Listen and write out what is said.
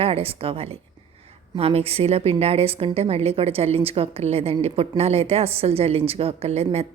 ఆడేసుకోవాలి. మా మిక్సీలో పిండి ఆడేసుకుంటే మళ్ళీ కూడా జల్లించుకోక్కర్లేదండి. పుట్నాలు అయితే అస్సలు జల్లించుకోక్కర్లేదు.